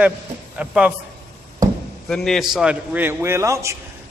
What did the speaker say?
Above the near side rear wheel arch.